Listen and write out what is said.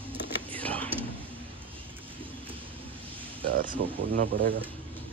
यार इसको खोलना पड़ेगा।